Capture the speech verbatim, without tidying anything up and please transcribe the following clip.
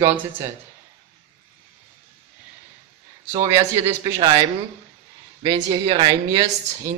Ganze Zeit. So werde ich das beschreiben, wenn ihr hier rein müsst in